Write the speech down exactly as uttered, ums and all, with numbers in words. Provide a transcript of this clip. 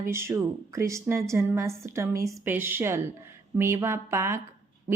બનાવીશું કૃષ્ણ જન્માષ્ટમી સ્પેશિયલ મેવા પાક.